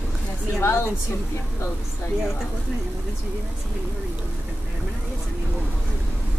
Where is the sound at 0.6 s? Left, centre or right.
Left.